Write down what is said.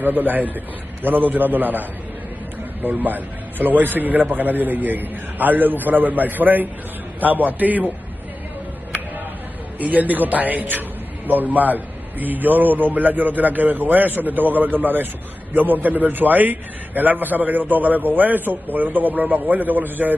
Tirando a la gente. Yo no estoy tirando a nadie. Normal. Se lo voy a decir en inglés para que nadie le llegue. I love you forever, my friend. Estamos activos. Y ya el disco está hecho. Normal. Y yo no, ¿verdad? Yo no tengo nada que ver con eso, ni tengo que ver con nada de eso. Yo monté mi verso ahí. El Alfa sabe que yo no tengo que ver con eso, porque yo no tengo problema con él, no tengo necesidad de